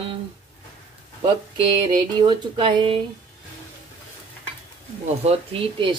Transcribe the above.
पक के रेडी हो चुका है। बहुत ही टेस्टी।